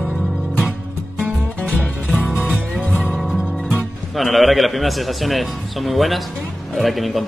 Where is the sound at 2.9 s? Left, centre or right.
Centre.